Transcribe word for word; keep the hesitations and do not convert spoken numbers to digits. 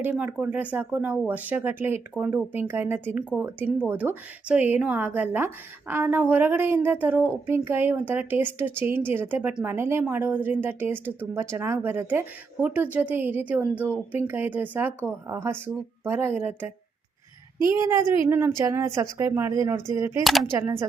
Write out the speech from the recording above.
Ready ಮಾಡಿಕೊಂಡ್ರೆ ಸಾಕು, ನಾವು ವರ್ಷಗಟ್ಟಲೆ ಇಟ್ಕೊಂಡು ಉಪ್ಪಿನಕಾಯಿನ ತಿನ್ಕೋ ತಿನ್ಬೋದು. ಸೊ ಏನೂ ಆಗಲ್ಲ. ನಾವು ಹೊರಗಡೆಯಿಂದ ತರೋ ಉಪ್ಪಿನಕಾಯಿ ಒಂಥರ ಟೇಸ್ಟು ಚೇಂಜ್ ಇರುತ್ತೆ, ಬಟ್ ಮನೇಲೇ ಮಾಡೋದ್ರಿಂದ ಟೇಸ್ಟು ತುಂಬ ಚೆನ್ನಾಗಿ ಬರುತ್ತೆ. ಊಟದ ಜೊತೆ ಈ ರೀತಿ ಒಂದು ಉಪ್ಪಿನಕಾಯಿ ಇದ್ದರೆ ಸಾಕು, ಆಹಾ ಸೂಪರಾಗಿರುತ್ತೆ. ನೀವೇನಾದರೂ ಇನ್ನೂ ನಮ್ಮ ಚಾನಲ್ನ ಸಬ್ಸ್ಕ್ರೈಬ್ ಮಾಡದೆ ನೋಡ್ತಿದ್ರೆ ಪ್ಲೀಸ್ ನಮ್ಮ ಚಾನಲ್.